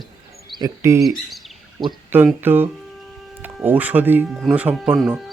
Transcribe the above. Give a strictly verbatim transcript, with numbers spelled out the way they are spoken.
একটি অত্যন্ত ঔষধি গুণসম্পন্ন।